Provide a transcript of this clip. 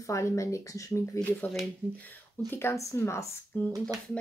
Fall in meinem nächsten Schminkvideo verwenden. Und die ganzen Masken und auch für